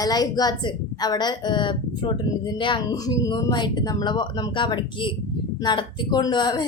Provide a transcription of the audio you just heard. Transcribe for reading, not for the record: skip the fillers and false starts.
Life guards അവിടെ ഫ്ലോട്ടിങ്ങിന്റെ അങ്ങും ഇങ്ങുമായിട്ട് നമുക്ക് അവിടേക്ക് നടത്തി കൊണ്ടുപോകാൻ.